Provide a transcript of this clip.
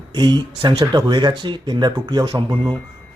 এই স্যাংশনটা হয়ে গেছে, টেন্ডার প্রক্রিয়াও সম্পূর্ণ।